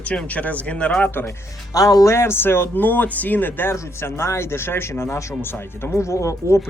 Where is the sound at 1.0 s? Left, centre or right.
Left.